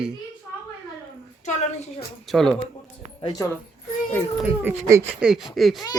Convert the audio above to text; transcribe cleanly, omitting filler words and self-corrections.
চলো নিচে চলো। চলো, এই চলো, এই এই এই এই এই।